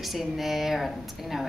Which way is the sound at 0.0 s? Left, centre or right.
Centre.